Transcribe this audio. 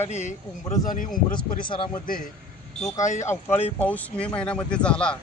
आणि उंब्रज परिसरामध्ये जो काही अवकाळी पाऊस मे महिन्यामध्ये झाला.